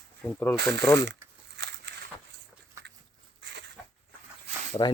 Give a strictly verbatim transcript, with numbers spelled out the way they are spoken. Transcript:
Control, control. Para.